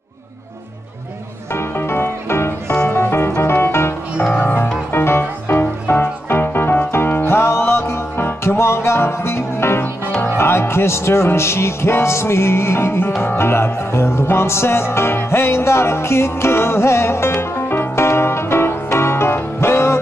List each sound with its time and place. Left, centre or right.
1.5 s music: left